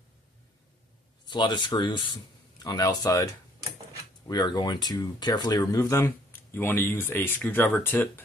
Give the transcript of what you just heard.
Slotted screws on the outside. We are going to carefully remove them. You want to use a screwdriver tip.